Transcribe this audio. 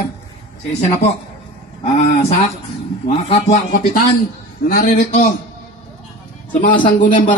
Pasensya na po. Sa mga kapwa ko kapitan na naririto, sa mga sangguniang.